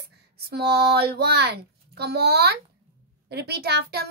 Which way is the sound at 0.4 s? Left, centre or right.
Right.